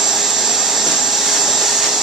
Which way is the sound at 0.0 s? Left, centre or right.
Centre.